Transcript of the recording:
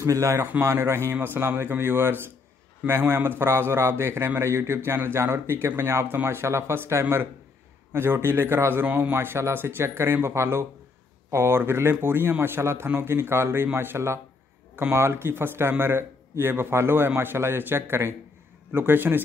बिस्मिल्लाहिर्रहमानिर्रहीम। अस्सलाम वालेकुम व्यूअर्स, मैं हूं अहमद फराज और आप देख रहे हैं मेरा यूट्यूब चैनल जानवर पीके पंजाब। तो माशाल्लाह फर्स्ट टाइमर झोटी लेकर हाज़िर हुआ हूँ। माशाल्लाह से चेक करें बफालो और विरलें पूरी हैं माशाल्लाह, थनों की निकाल रही माशाल्लाह, कमाल की फर्स्ट टाइमर ये बफालो है माशाल्लाह। ये चेक करें लोकेशन।